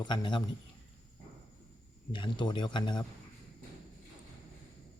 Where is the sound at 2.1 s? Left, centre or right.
Centre.